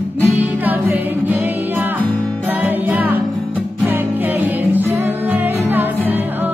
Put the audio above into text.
မိတော့တွေငိမ့်ရတရခက်ခဲရင်ရှင်လေးနာစင်။